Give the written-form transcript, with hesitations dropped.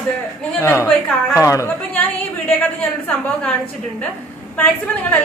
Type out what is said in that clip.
നിങ്ങൾ പോയി കാണാം. അപ്പൊ ഞാൻ ഈ വീഡിയോക്കകത്ത് ഞാനൊരു സംഭവം കാണിച്ചിട്ടുണ്ട്. മാക്സിമം നിങ്ങൾ.